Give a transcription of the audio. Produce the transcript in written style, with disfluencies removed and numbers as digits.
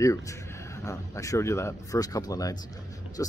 Huge. I showed you that the first couple of nights. Just